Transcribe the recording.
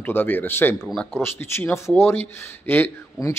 Da avere sempre una crosticina fuori e un